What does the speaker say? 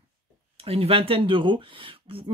Une vingtaine d'euros.